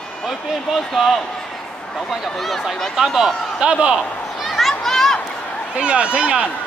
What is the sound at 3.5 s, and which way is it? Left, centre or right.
Speech, right.